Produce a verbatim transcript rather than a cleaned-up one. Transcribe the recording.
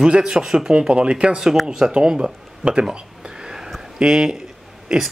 Vous êtes sur ce pont pendant les quinze secondes où ça tombe, bah t'es mort. Et, et ce